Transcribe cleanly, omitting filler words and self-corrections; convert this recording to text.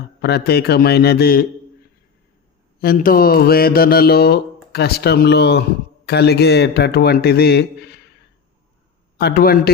ప్రత్యేకమైనది. ఎంతో వేదనలో కష్టంలో కలిగేటటువంటిది. అటువంటి.